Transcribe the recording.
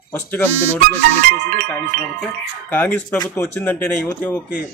ఫస్ట్గా ముందు notification release చేసేది కాంగ్రెస్ ప్రభుత్వం. కాంగ్రెస్ ప్రభుత్వం వచ్చిందంటేనే యువత యువకి.